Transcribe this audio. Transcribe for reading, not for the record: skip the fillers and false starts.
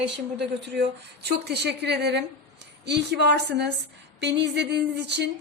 Eşim burada götürüyor. Çok teşekkür ederim. İyi ki varsınız. Beni izlediğiniz için.